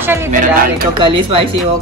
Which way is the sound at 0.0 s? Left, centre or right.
Centre.